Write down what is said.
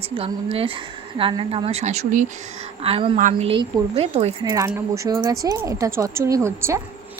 জন্মদিনের রান্নাটা আমার শাশুড়ি আর আমার মা মিলেই করবে। তো এখানে রান্না বসেও গেছে, এটা চচ্চড়ি হচ্ছে।